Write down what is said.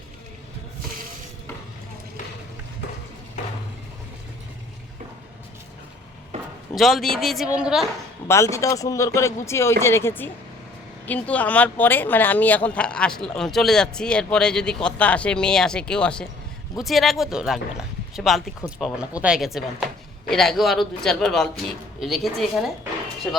জল দিয়ে দিয়েছি বন্ধুরা, বালতিটাও সুন্দর করে গুছিয়ে ওই যে রেখেছি। কিন্তু আমার পরে মানে আমি এখন আসলাম, চলে যাচ্ছি, এরপরে যদি কর্তা আসে, মেয়ে আসে, কেউ আসে, গুছিয়ে রাখবো তো রাখবে না, সে বালতি খোঁজ পাবো না কোথায় গেছে বালতি। এর আগেও আরও দু চারবার বালতি রেখেছি এখানে, সে।